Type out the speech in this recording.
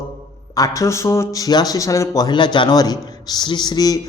1886 সালের 1 জানুয়ারি শ্রী শ্রী।